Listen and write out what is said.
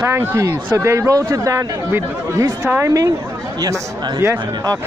Thank you. So they wrote it down with his timing? Yes. Yes? Okay.